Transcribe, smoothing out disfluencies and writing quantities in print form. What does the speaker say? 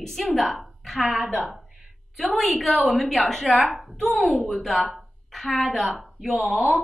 性的她的。最后一个，我们表示动物的它的，用。